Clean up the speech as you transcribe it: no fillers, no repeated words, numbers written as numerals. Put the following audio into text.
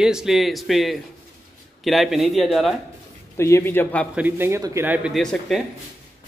इसलिए इस पर किराए पे नहीं दिया जा रहा है। तो ये भी जब आप ख़रीद लेंगे तो किराए पे दे सकते हैं।